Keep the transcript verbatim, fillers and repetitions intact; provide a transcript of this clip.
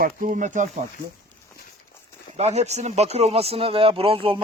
Farklı, bu metal farklı. Ben hepsinin bakır olmasını veya bronz olmasını